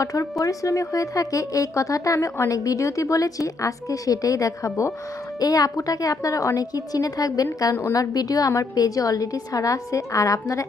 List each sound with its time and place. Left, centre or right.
0.0 s speech: left
5.4 s a woman's voice: left